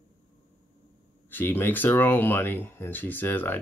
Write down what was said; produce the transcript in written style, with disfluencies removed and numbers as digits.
She makes her own money, and she says, I